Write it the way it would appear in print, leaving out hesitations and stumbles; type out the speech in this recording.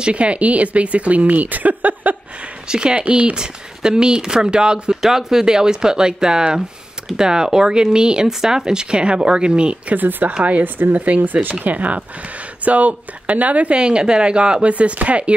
She can't eat is basically meat. She can't eat the meat from dog food. Dog food, they always put like the organ meat and stuff, and she can't have organ meat because it's the highest in the things that she can't have. So another thing that I got was this pet